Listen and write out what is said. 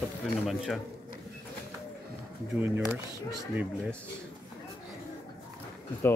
Ito rin naman siya. Juniors, sleeveless. Ito.